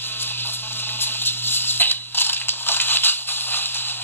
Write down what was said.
(no speech)